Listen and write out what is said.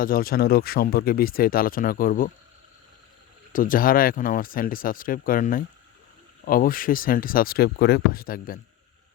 ঝলসানো রোগ সম্পর্কে বিস্তারিত আলোচনা করব। তো যাহারা এখন আমার চ্যানেলটি সাবস্ক্রাইব করেন নাই, অবশ্যই চ্যানেলটি সাবস্ক্রাইব করে পাশে থাকবেন।